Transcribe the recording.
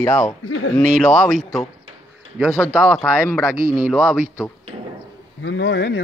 Tirado, ni lo ha visto. Yo he soltado hasta hembra aquí, ni lo ha visto. No, ni.